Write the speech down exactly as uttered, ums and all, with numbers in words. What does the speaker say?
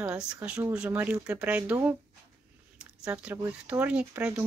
Схожу уже морилкой пройду. Завтра будет вторник, пройду.